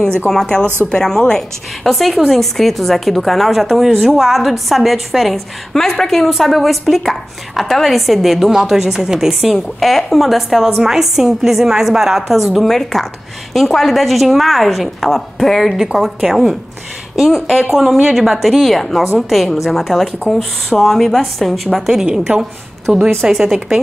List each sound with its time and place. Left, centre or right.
0.3 s a woman's voice: centre
1.9 s a woman's voice: centre
15.8 s a woman's voice: centre
21.8 s a woman's voice: centre